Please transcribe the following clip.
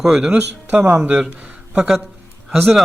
Koydunuz. Tamamdır. Fakat hazır.